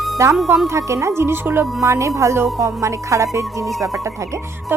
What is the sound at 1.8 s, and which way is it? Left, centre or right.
Speech, right.